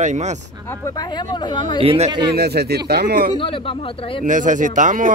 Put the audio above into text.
Hay más. Ah, pues bajémoslo y vamos a Y necesitamos. No les vamos a traer. Necesitamos.